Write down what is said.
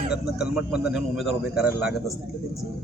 संघातनं कलमठमधनं नेऊन उमेदवार उभे करायला लागत असतील तर त्यांची.